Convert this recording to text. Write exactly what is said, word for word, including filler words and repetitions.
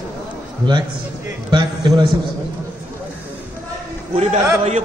Relax. Back, double biceps. पूरी back दबाइए।